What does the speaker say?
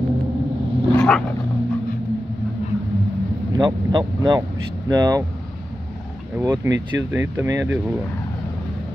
Não, não, não, não. É o outro metido aí também é de rua.